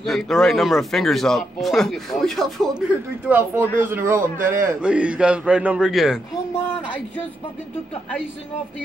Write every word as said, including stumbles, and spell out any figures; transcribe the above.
the, the right number of fingers up. We got four beers. We threw out four beers in a row. I'm dead ass. Look, he's got the right number again. Come on, I just fucking took the icing off the.